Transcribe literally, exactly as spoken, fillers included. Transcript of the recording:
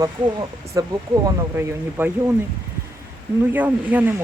Заблоковано в районі Байони. Ну, я, я не можу.